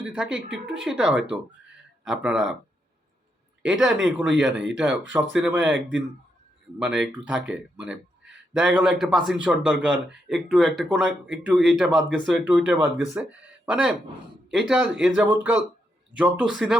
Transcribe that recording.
যদি থাকে একটু একটু, সেটা হয়তো আপনারা, এটা নিয়ে কোনো ইয়া নেই। এটা সব সিনেমায় একদিন মানে একটু থাকে, মানে দেখা গেল একটা পাসিং শট দরকার, একটু একটা কোনা, একটু এইটা বাদ গেছে, একটু ওইটা বাদ গেছে, মানে এটা এ যাবৎকাল যত সিনেমা।